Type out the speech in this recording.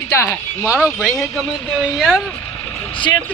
હે. મારો ભાઈ હે ગમે તે યાર.